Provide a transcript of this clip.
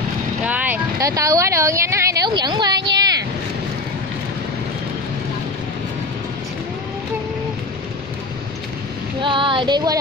Rồi, từ từ qua đường nha anh hai, để Út dẫn qua nha. Rồi, đi qua.